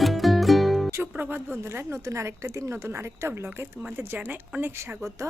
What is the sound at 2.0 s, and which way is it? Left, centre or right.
A woman's voice, right.